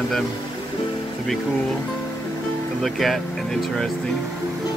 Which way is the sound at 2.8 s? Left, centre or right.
Centre.